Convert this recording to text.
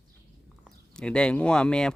อยากได้งัวแม่